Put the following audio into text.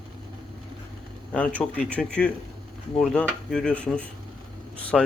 Yani çok değil çünkü burada görüyorsunuz.